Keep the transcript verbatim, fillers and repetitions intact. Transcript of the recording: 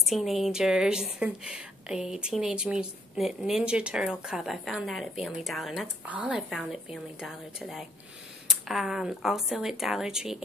Teenagers, a Teenage Mutant Ninja Turtle cup. I found that at Family Dollar, and that's all I found at Family Dollar today. Um, also at Dollar Tree,